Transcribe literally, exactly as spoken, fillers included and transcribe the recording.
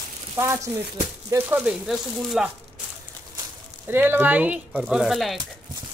पाँच मीटर। देखो भाई रसगुल्ला, रेलवाई और, और ब्लैक।